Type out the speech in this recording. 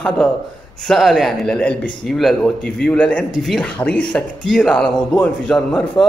حدا سأل يعني لل LBC ولا ال OTV ولا ال MTV الحريصة كثير على موضوع انفجار المرفأ.